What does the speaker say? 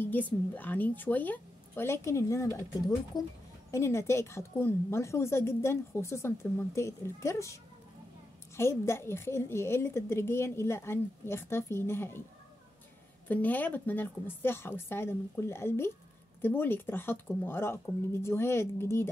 الجسم بيبقى عنيد شوية، ولكن اللي أنا باكده لكم ان النتائج هتكون ملحوظة جدا، خصوصا في منطقة الكرش. هيبدأ يقل تدريجيا إلى ان يختفي نهائيا. في النهاية بتمنى لكم الصحة والسعادة من كل قلبي. اكتبوا لي اقتراحاتكم وارائكم لفيديوهات جديدة.